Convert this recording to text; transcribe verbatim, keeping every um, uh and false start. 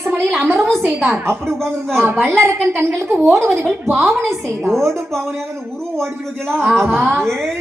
மலையில் அமரவும் செய்தார். அப்படி உட்கார்ந்திருந்தார். வல்லரக்கன் கண்களுக்கு ஓடுவது போல் பாவனை செய்தார். ஓடும் பாவனையாக அந்த உருவம் ஓடிச்சு பத்தியலா? ஆஹா. ஏழு.